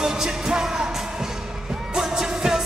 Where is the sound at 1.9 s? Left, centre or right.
Centre.